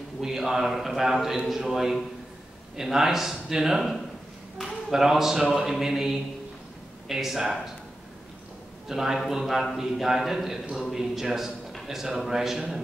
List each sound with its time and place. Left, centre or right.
0.2 s a man's voice: centre
4.9 s a man's voice: centre
8.8 s a man's voice: centre